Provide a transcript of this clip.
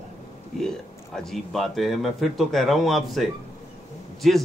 ये अजीब बातें हैं। मैं फिर तो कह रहा हूं आपसे, जिस